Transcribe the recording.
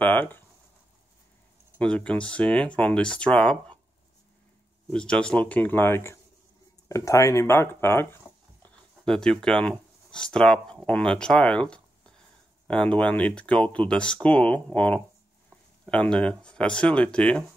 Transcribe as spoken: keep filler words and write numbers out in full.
As you can see from the strap, it's just looking like a tiny backpack that you can strap on a child, and when it go to the school or any facility.